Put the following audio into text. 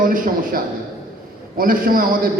অনেক সমস্যা আছে। অনেক সময় আমাদের।